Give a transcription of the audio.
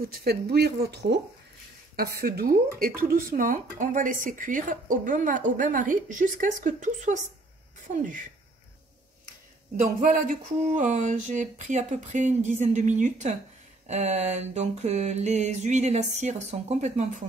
Vous faites bouillir votre eau à feu doux et tout doucement, on va laisser cuire au bain-marie jusqu'à ce que tout soit fondu. Donc voilà, du coup, j'ai pris à peu près une dizaine de minutes. Donc les huiles et la cire sont complètement fondues.